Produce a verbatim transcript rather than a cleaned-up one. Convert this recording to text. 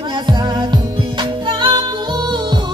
Hanya satu pintaku.